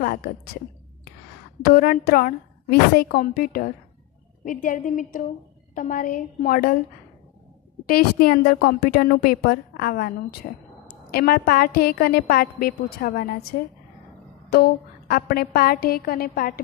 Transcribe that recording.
સ્વાગત છે. ધોરણ 3, વિષય કોમ્પ્યુટર. વિદ્યાર્થી મિત્રો, તમારે મોડલ ટેસ્ટની અંદર કોમ્પ્યુટરનું પેપર આવવાનું છે. એમાં પાઠ 1 અને પાઠ 2 પૂછાવાના છે. તો આપણે પાઠ 1 અને પાઠ